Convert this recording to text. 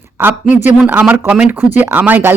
আপনি যেমন আমার কমেন্ট খুঁজে আমায় গালি।